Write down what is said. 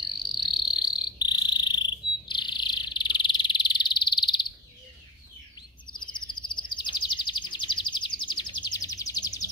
(no speech)